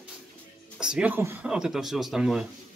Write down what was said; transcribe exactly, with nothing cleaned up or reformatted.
Сверху, а вот это все остальное.